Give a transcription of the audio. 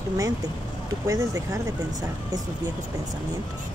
Tu mente, tú puedes dejar de pensar esos viejos pensamientos.